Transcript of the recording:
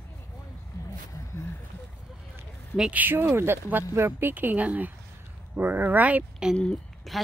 Make sure that what we're picking were ripe and has.